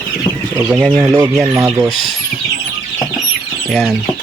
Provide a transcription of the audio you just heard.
So ganyan yung loob niyan mga boss. Yan.